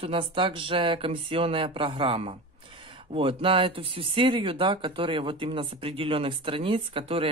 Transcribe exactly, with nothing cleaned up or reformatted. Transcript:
У нас также комиссионная программа. Вот, на эту всю серию, да, которые вот именно с определенных страниц, которые.